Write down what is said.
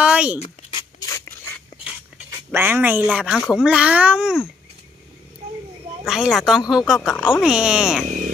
Bạn này là bạn khủng long. Đây là con hươu cao cổ nè.